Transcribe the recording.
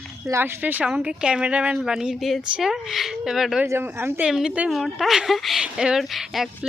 Last পেশ আমাকে cameraman বানিয়ে দিয়েছে। এবার ওই যে আমি তো এমনিতেই মোটা, এবার এক।